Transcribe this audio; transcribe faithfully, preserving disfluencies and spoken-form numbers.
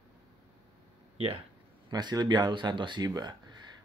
Ya, masih lebih halusan Toshiba.